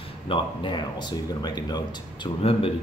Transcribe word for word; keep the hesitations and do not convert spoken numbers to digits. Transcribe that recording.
not now. So you're gonna make a note to remember to